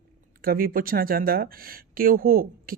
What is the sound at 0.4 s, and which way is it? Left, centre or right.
Speech, right.